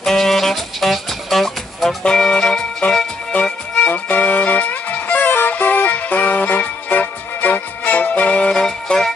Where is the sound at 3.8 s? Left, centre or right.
Left.